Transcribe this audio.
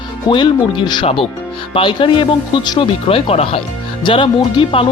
কোয়েল মুরগির শাবক পাইকারি এবং খুচরো বিক্রয় করা হয়। যারা মুরগি পালন